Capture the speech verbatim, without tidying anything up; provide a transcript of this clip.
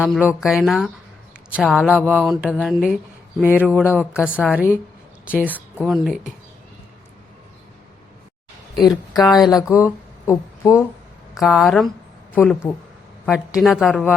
అన్నంలోకైనా చాలా బాగుంటుందండి. మీరు కూడా ఒక్కసారి చేసుకోండి. ఇర్కాయలకు ఉప్పు, కారం, పులుపు పట్టిన తర్వాత.